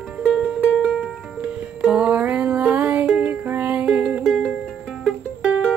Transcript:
Pouring like rain.